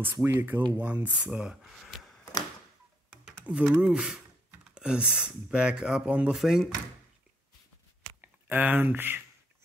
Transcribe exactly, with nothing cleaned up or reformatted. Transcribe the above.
This vehicle once uh, the roof is back up on the thing. And